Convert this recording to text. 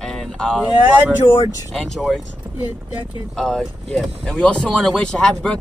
And Yeah, and George. And George. Yeah, that kid. Yeah. And we also want to wish a happy birthday.